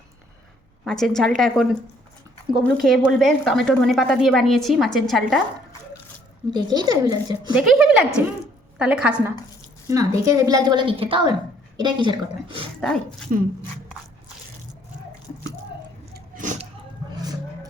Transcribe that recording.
মাছের ঝালটা এখন গবলু খেয়ে বলবে। টমেটো ধনে পাতা দিয়ে বানিয়েছি মাছের ঝালটা। দেখেই তো হেভি লাগছে। দেখেই হেভি লাগছে, তাহলে খাস না। না, দেখে হেভি লাগছে বলে কি খেতে হবে না? এটা কিসের কথা? তাই। হুম।